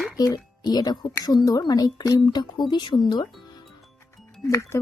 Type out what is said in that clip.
এর ইয়েটা খুব সুন্দর, মানে এই ক্রিমটা খুবই সুন্দর দেখতে।